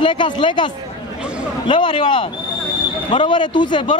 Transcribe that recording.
लय खास, लय खास, लय भारी बाळा. बरोबर आहे, तूच आहे, बरोबर.